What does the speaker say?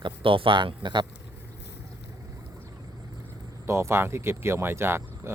กับตอฟางนะครับ ตอฟางที่เก็บเกี่ยวใหม่จาก